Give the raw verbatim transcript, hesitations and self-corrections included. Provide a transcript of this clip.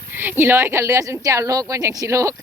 อีร้อยกับเรือซุมเจ้าโลกมันอย่างสิโลก.